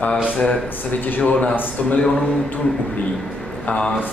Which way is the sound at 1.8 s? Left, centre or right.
Left.